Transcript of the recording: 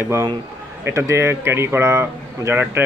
এবং এটা দিয়ে ক্যারি করা, যারা।